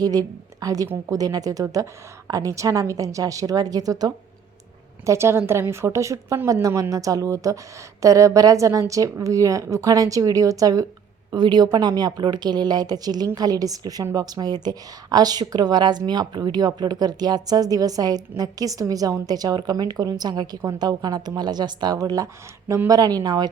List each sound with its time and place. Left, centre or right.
0.0 s a woman's voice: right
5.0 s speech: right
6.5 s a woman's voice: right
11.3 s a woman's voice: right